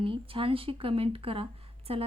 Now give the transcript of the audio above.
छानशी कमेंट करा. चला.